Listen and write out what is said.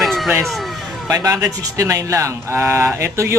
Express, 569 lang. Ito yung